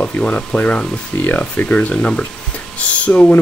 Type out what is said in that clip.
if you want to play around with the figures and numbers. So when